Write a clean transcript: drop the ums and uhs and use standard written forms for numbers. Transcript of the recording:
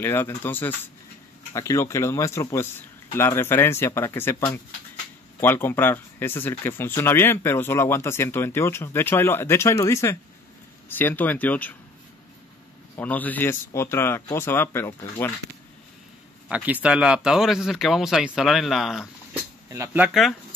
Entonces, aquí lo que les muestro, pues la referencia para que sepan cuál comprar. Ese es el que funciona bien, pero solo aguanta 128. De hecho ahí lo dice, 128. O no sé si es otra cosa, ¿va? Pero pues bueno. Aquí está el adaptador, ese es el que vamos a instalar en la placa.